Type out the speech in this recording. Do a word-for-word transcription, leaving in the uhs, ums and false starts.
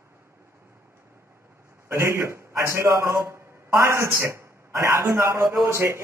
તો જોઈ લ્યો, આ છેલ્લો આંકડો પાંચ જ છે અને આગળનો આંકડો કેવો છે?